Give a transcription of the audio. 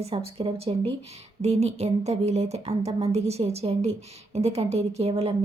Subscribe చేయండి. దీన్ని ఎంత వీలైతే అంతమందికి షేర్ చేయండి. ఎందుకంటే ఇది కేవలం.